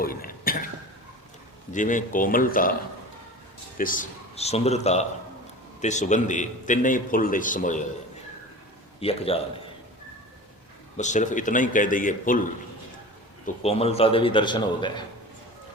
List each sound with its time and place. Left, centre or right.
0.0 s a sound: left
1.7 s a man's voice: centre
3.8 s a man's voice: left
9.0 s a man's voice: centre
10.9 s a man's voice: centre
13.4 s a man's voice: centre